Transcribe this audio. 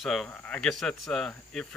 So I guess that's it for.